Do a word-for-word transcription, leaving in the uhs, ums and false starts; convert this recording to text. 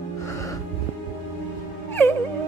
(no speech)